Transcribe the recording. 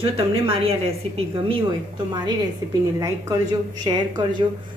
જો તમને મારી આ રેસીપી ગમી હોય તો મારી રેસીપીને લાઇક કરજો, શેર કરજો.